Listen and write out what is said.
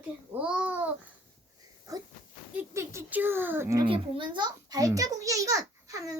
이렇게 오, 쭈 이렇게 보면서 발자국이야 이건 하면서.